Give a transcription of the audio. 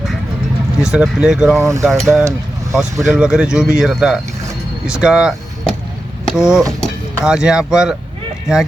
इस तरह play ground, garden, hospital वगैरह जो भी ये रहता इसका, तो आज यहाँ पर यहाँ।